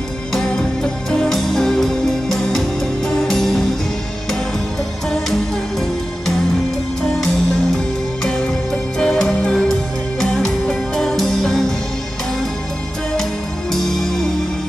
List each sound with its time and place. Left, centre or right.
0.3 s music: centre
5.1 s music: centre
7.7 s music: centre
13.1 s music: centre